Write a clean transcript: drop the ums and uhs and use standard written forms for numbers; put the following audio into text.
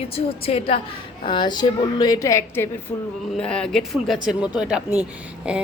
কিছু হচ্ছে এটা, সে বললো এটা এক টাইপের ফুল, গেট ফুল গাছের মতো, এটা আপনি।